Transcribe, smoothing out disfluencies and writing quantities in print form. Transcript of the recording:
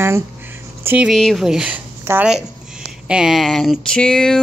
TV, we got it. And two